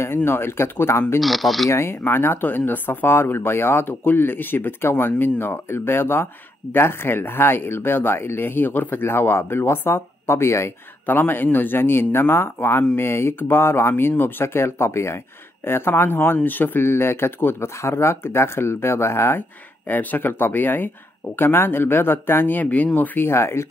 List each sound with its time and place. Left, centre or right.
0.0 s speech: left
1.2 s speech: centre
1.7 s speech: left
11.1 s speech: left
19.9 s speech: left